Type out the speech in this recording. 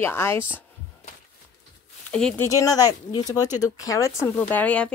Your eyes. Did you know that you're supposed to do carrots and blueberry every